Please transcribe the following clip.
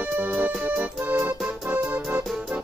(no speech)